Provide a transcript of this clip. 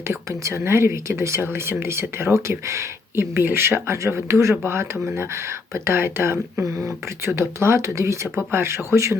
Тих пенсіонерів, які досягли 70 років і більше, адже ви дуже багато мене питаєте про цю доплату. Дивіться, по-перше, хочу